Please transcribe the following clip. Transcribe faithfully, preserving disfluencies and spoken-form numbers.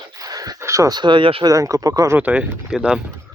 Що, я швиденько покажу та й підемо.